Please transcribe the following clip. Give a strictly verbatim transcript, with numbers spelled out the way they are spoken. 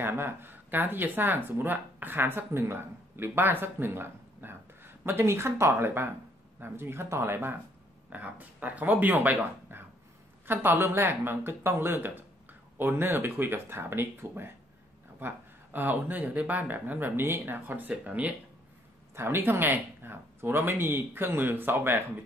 การว่าการที่จะสร้างสมมุติว่าอาคารสักหนึ่งหลัง หรือบ้านสักหนึ่งหลังนะครับ มันจะมีขั้นตอนอะไรบ้างนะมันจะมีขั้นตอนอะไรบ้างนะครับ ตัดคำว่า BIM ออกไปก่อนนะครับ ขั้นตอนเริ่มแรกมันก็ต้องเริ่มจาก owner ไปคุยกับสถาปนิกถูกไหม ว่า owner อยากได้บ้านแบบนั้นแบบนี้นะคอนเซ็ปต์แบบนี้ สถาปนิกทำไงนะครับสมมติว่าไม่มีเครื่องมือซอฟต์แวร์คอมพิว